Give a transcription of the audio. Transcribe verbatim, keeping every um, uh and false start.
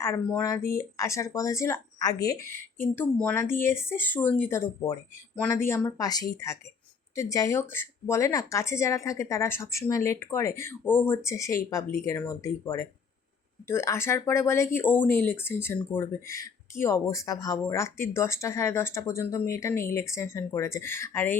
আর মনাদি আসার কথা ছিল আগে, কিন্তু মনাদি এসছে সুরঞ্জিতারও পরে। মনাদি আমার পাশেই থাকে। তো যাই হোক, বলে না কাছে যারা থাকে তারা সবসময় লেট করে, ও হচ্ছে সেই পাবলিকের মধ্যেই পড়ে। তো আসার পরে বলে কি ও নেইল এক্সটেনশন করবে। কী অবস্থা ভাবো, রাত্রির দশটা সাড়ে দশটা পর্যন্ত মেয়েটা নেইল এক্সটেনশন করেছে। আর এই।